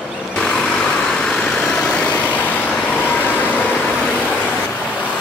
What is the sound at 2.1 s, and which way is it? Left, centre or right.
Vehicle, left.